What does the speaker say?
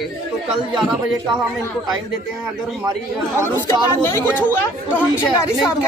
तो कल 11 बजे का हम इनको टाइम देते हैं। अगर हमारी अगर उसके बाद नहीं कुछ हुआ तो हम शिकारी साहब के।